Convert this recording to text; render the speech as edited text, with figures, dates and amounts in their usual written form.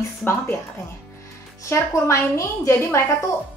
Banget ya katanya. Share kurma ini jadi mereka tuh